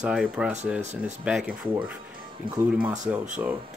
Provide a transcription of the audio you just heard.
Entire process, and it's back and forth, including myself. So.